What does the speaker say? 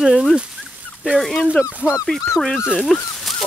They're in the puppy prison.